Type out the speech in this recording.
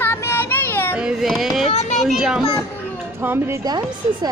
Tamir edeyim. Evet, oyuncağımı tamir eder misin sen?